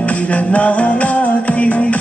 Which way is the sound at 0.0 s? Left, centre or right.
Left.